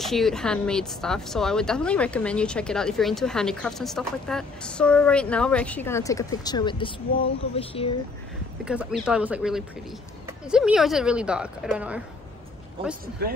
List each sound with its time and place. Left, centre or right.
0.0 s speech: centre
8.6 s speech: centre
12.8 s speech: centre
13.2 s speech: right